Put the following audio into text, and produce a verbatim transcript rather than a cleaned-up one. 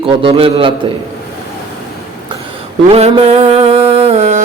কদরের রাতে। ওয়ামা।